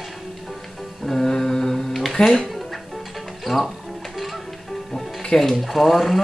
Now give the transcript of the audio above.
Ok. No. Ok, un corno.